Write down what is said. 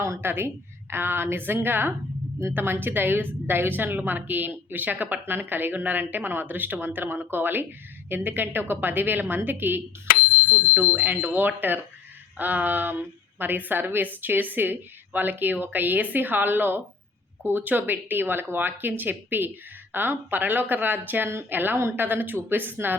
ఉంటుంది. నిజంగా ఇంత మంచి దైవజనులు మనకి విశాఖపట్నాన్ని కలిగి ఉన్నారంటే మనం అదృష్టవంతులం అనుకోవాలి. ఎందుకంటే ఒక 10,000 మందికి food and water మరి సర్వీస్ చేసి వాళ్ళకి ఒక ఏసీ హాల్లో కూర్చోబెట్టి వాళ్ళకి వాక్యం చెప్పి పరలోక రాజ్యాన్ని ఎలా ఉంటుందని చూపిస్తున్నారు.